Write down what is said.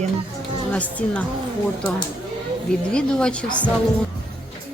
На стінах фото відвідувачів салону.